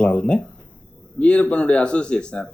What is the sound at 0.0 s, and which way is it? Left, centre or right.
Speech, left.